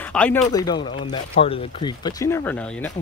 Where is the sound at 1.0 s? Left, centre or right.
Left; by 2.9 s centre.